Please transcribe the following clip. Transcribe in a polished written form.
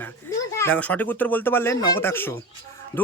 দেখো, সঠিক উত্তর বলতে পারলে নগদ 100।